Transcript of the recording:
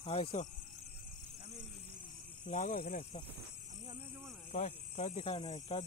Aiso. Lago ekhale aiso. Toy dikhai nai, toy.